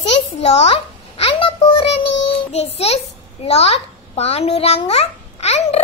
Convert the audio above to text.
This is Lord Annapurani. This is Lord Panduranga and